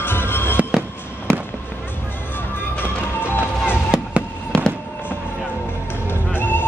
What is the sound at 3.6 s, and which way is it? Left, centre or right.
Chop, centre.